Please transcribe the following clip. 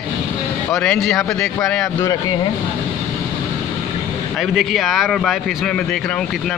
और रेंज यहाँ पे देख पा रहे हैं आप दो रखे हैं। अभी देखिए आर और बाय फेस में मैं देख रहा हूँ कितना।